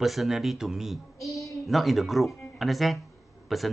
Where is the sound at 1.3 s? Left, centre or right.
Left.